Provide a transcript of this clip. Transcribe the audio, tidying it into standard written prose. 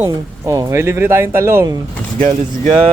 Oh, may libre tayong talong. Let's go, let's go.